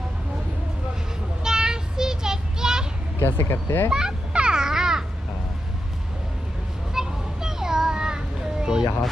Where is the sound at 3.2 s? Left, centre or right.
Left.